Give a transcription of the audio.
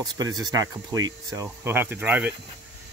But it's just not complete, so he'll have to drive it.